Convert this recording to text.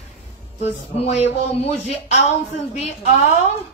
То есть моего мужа aunsen bi.